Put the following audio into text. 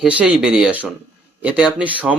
হেসেই বেরিয়ে আসুন। এতে আপনি।